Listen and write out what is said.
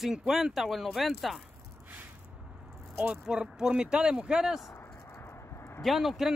50 o el 90 o por mitad de mujeres ya no creen.